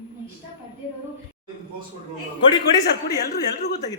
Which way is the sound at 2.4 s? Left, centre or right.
Centre.